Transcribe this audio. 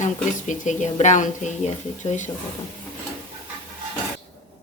એકદમ ક્રિસ્પી થઈ ગયા, બ્રાઉન થઈ ગયા છે, જોઈ શકો તમે.